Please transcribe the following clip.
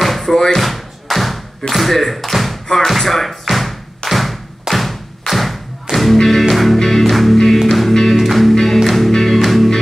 Für euch mit dem Titel Hard Times.